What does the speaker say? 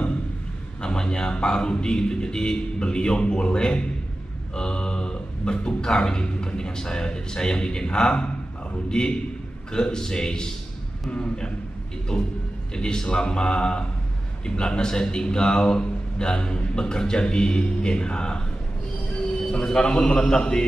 Namanya Pak Rudi gitu. Jadi beliau boleh bertukar gitu kan dengan saya. Jadi saya yang di Den Haag, Pak Rudi ke Zeist. Ya, itu. Jadi selama di Belanda saya tinggal dan bekerja di Den Haag. Sampai sekarang pun menetap di